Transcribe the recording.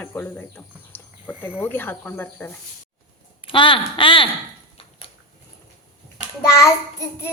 ಮಾಡ್ಕೊಳ್ಳೋದಾಯ್ತು. ಹೊಟ್ಟೆಗೆ ಹೋಗಿ ಹಾಕ್ಕೊಂಡು ಬರ್ತೇವೆ. ಹಾಂ ಹಾಂ. ಜಾಸ್ತಿ.